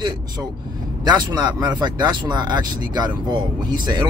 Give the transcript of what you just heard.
So that's when I, matter of fact, that's when I actually got involved. When he said, it don't